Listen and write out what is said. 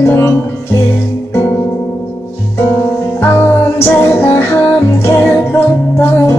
골목길 언제나 함께 걷던.